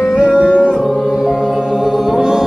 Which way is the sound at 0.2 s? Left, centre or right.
Right.